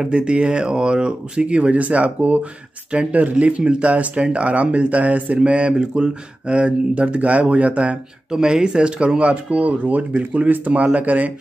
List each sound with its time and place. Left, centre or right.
0.0 s speech: right
8.3 s speech: centre
9.3 s speech: right